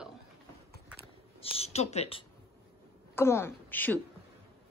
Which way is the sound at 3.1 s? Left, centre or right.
Centre.